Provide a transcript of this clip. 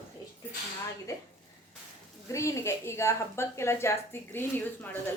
ಎಷ್ಟು ಚೆನ್ನಾಗಿದೆ. ಗ್ರೀನ್ಗೆ ಈಗ ಹಬ್ಬಕ್ಕೆಲ್ಲ ಜಾಸ್ತಿ ಗ್ರೀನ್ ಯೂಸ್ ಮಾಡೋದಲ್ಲ.